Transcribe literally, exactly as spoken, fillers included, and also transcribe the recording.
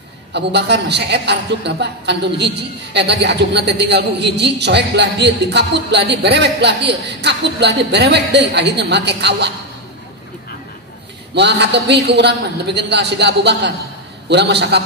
Abu Bakar mah seep acukna Pak, kantun hiji, eta ge acukna teh tinggal bu hiji, soek belah dieu, dikaput belah dieu, berewek belah dieu, kaput belah dieu, berewek deui, akhirnya make kawat. Moal katepi ku urang mah nepikeun ka siga Abu Bakar. Urang mah.